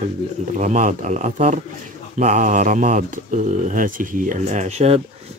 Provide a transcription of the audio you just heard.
الرماد الأثر مع رماد هذه الأعشاب.